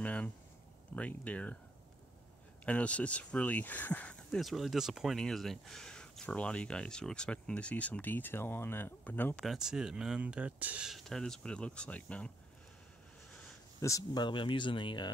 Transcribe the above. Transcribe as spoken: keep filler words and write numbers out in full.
Man, right there. I know it's, it's really, it's really disappointing, isn't it? For a lot of you guys, you were expecting to see some detail on that, but nope, that's it, man. That that is what it looks like, man. This, by the way, I'm using a uh,